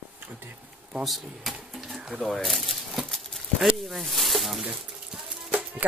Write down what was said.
Ade, pos li. Thế rồi. Ê, mày. Làm đi.